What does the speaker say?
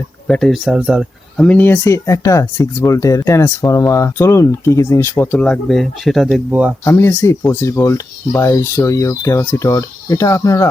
ব্যাটারির চার্জার। আমি নিয়েছি একটা 6 ভোল্টের ট্রান্সফরমার। চলুন কি কি জিনিসপত্র লাগবে সেটা দেখবো। আমি নিয়েছি 25 volt 2200 you capacitor. এটা আপনারা